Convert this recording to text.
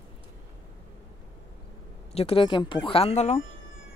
Yo creo que empujándolo.